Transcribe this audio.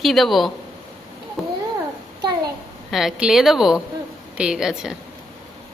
কি দেবো? হ্যাঁ, ক্লে দেবো, ঠিক আছে।